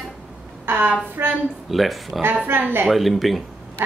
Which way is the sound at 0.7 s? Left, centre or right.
Right.